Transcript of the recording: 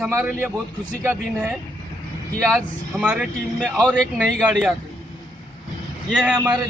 हमारे लिए बहुत खुशी का दिन है कि आज हमारे टीम में और एक नई गाड़ी आ गई। ये है हमारे।